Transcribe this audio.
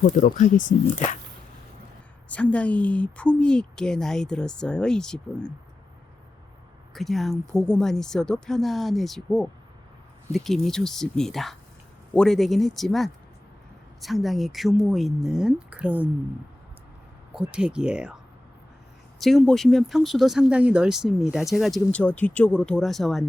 보도록 하겠습니다. 상당히 품위 있게 나이 들었어요. 이 집은. 그냥 보고만 있어도 편안해지고 느낌이 좋습니다. 오래되긴 했지만 상당히 규모 있는 그런 고택이에요. 지금 보시면 평수도 상당히 넓습니다. 제가 지금 저 뒤쪽으로 돌아서 왔는데.